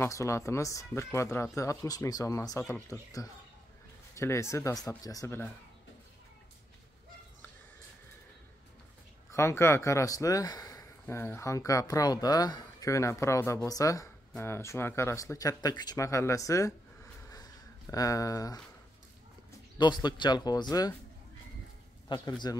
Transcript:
Mahsulotimiz bir kvadrati 60 ming so'mdan sotilib turibdi. Kelasi dastavkasi bilan. Xonqa qarashli, Xonqa Pravda, ko'na Pravda bo'lsa, shunga qarashli Katta Kuch mahallasi, Do'stlik kolxozi, Taqirjir.